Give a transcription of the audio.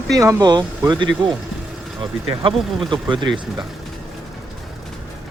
빙 한번 보여드리고 밑에 하부 부분도 보여드리겠습니다.